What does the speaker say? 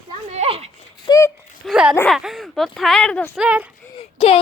Mana, bo'pti, xayr, do'stlar.